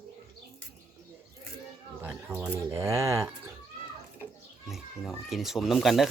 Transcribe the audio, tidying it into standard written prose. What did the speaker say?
บ้านเฮานี่แหละ นี่พี่น้องกินส้มนำกันเด้อ